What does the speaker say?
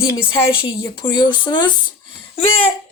Dediğimiz her şeyi yapıyorsunuz ve